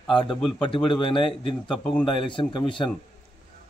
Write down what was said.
ఆ డబ్బులు పట్టుబడిపోయినాయి. దీనికి తప్పకుండా ఎలక్షన్ కమిషన్.